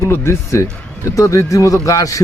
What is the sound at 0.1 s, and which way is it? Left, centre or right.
A man's voice, left.